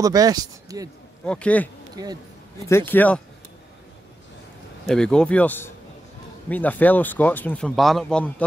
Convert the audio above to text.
All the best. Good. Okay. Good. Take care. There we go, viewers. Meeting a fellow Scotsman from Bannockburn.